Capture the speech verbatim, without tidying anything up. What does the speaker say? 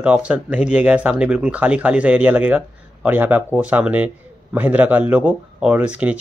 का ऑप्शन नहीं दिया गया है, सामने बिल्कुल खाली खाली सा एरिया लगेगा। और यहाँ पे आपको सामने महिंद्रा का लोगो और इसके नीचे।